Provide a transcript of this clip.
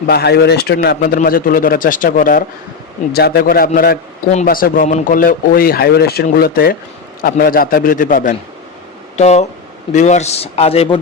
বা highway restaurant আপনাদের মাঝে তুলে ধরার চেষ্টা করার, যাতে করে আপনারা কোন বাসে ভ্রমণ করলে ওই হাইওয়ে রেস্টুরেন্টগুলোতে আপনারা যাত্রা বিরতি পাবেন। তো ভিউয়ার্স, আজ এই।